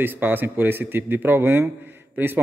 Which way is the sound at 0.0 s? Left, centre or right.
Right.